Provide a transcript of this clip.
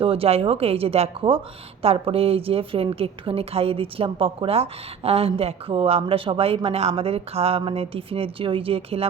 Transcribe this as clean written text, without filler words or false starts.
তো যাই হোক, এই যে দেখো, তারপরে এই যে ফ্রেন্ডকে একটুখানি খাইয়ে দিচ্ছিলাম পকোড়া। দেখো আমরা সবাই মানে আমাদের মানে টিফিনের যে ওই যে খেলাম।